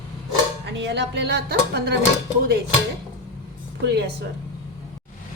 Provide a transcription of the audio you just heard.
आणि याला आपल्याला आता 15 मिनिट होऊ द्यायचं आहे फुल गॅसवर.